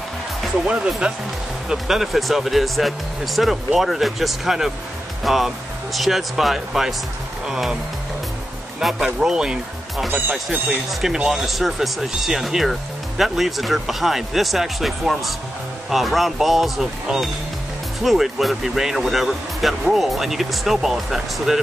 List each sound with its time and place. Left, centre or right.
0.7 s speech: centre
1.7 s speech: centre
9.0 s speech: centre